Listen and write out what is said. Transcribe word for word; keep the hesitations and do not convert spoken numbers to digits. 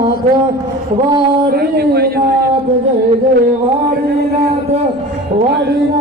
Valinath, Jay Jay Valinath, Valinath.